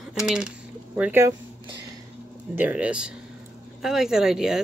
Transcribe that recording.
I mean, where'd it go? There it is. I like that idea.